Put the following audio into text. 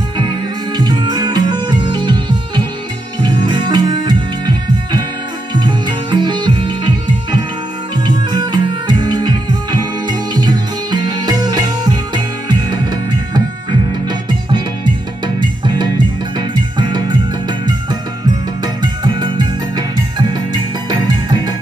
(no speech)